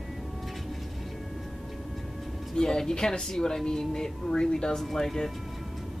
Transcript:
Yeah, you kind of see what I mean. It really doesn't like it.